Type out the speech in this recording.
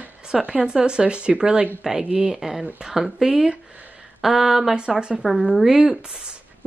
sweatpants though, so they're super like baggy and comfy. My socks are from Roots.